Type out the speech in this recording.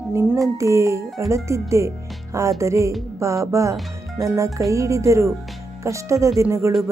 ನಿನ್ನಂತೆಯೇ ಅಳುತ್ತಿದ್ದೆ. ಆದರೆ ಬಾಬಾ ನನ್ನ ಕೈ ಹಿಡಿದರು. ಕಷ್ಟದ ದಿನಗಳು.